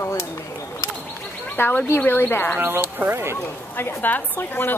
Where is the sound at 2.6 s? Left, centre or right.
Right.